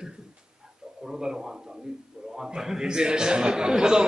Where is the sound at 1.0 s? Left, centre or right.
Centre.